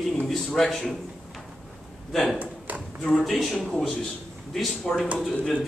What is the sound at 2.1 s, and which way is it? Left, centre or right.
Speech, centre.